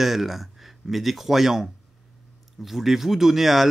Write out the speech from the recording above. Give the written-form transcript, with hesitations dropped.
Mais des croyants. Voulez-vous donner à